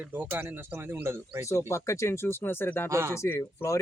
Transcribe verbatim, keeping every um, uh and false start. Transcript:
డోకా అనేది నష్టం అనేది ఉండదు రైతుకి. సో పక్క చేను చూసుకున్నా సరే దాంట్లో ఆ. వచ్చేసి ఫ్లవరింగ్.